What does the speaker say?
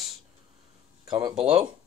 Comment below.